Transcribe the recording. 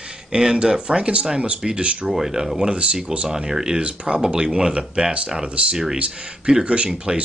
And Frankenstein Must Be Destroyed, one of the sequels on here, is probably one of the best out of the series. Peter Cushing plays